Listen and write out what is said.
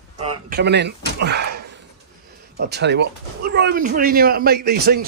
All right, coming in. I'll tell you what, the Romans really knew how to make these things.